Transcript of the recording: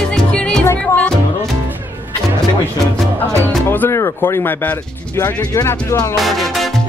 And cuties, we're back. Noodles? I think we should. Okay. I wasn't even recording, my bad. You're going to have to do it all over again.